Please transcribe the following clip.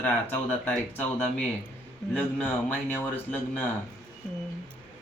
14 तारीख, 14 मे लग्न, महिन्यावरच लग्न.